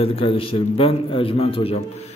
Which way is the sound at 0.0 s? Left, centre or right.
Left.